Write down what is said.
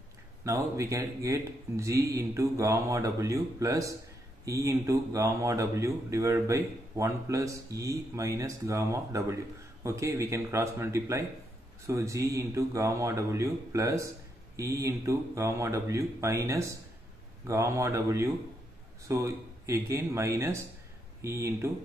Now we can get G into gamma W plus E into gamma W divided by 1 plus E minus gamma W. Okay, we can cross multiply. So G into gamma W plus E into gamma W minus gamma W, so again minus E into